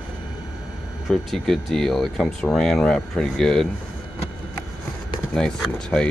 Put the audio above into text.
Pretty good deal. It comes saran wrap pretty good. Nice and tight.